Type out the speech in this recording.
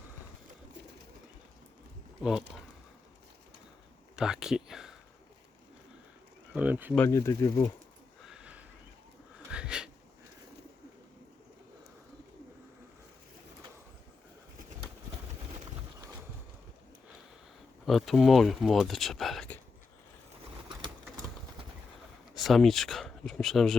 O, taki. Ale chyba nie DGW. A tu mój młody czepelek. Samiczka. Już myślałem, że